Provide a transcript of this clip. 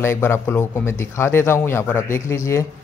एक बार आपको लोगों को मैं दिखा देता हूँ, यहाँ पर आप देख लीजिए।